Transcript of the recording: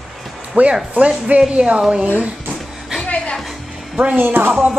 We are flip videoing, bringing all of